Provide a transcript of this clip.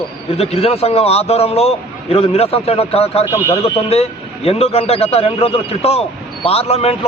ఈరోజు గిరిజన సంఘం ఆధ్వర్యంలో ఈరోజు నిరసన చేయడం కార్యక్రమం జరుగుతుంది. ఎందుకంటే గత 2 రోజుల క్రితం పార్లమెంట్లో